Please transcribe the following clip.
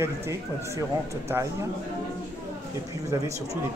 Qualités, quoi, différentes tailles. Et puis vous avez surtout des